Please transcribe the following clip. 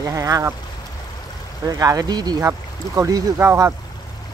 อย่าให้ห่างครับ บรรยากาศก็ดีดีครับ อยู่เกาหลีคือเก่าครับ